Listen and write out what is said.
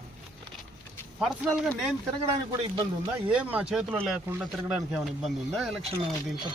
పర్సనల్గా నేను తిరగడానికి కూడా ఇబ్బంది ఉందా? ఏం మా చేతిలో లేకుండా తిరగడానికి ఏమైనా ఇబ్బంది ఉందా ఎలక్షన్ దీంట్లో?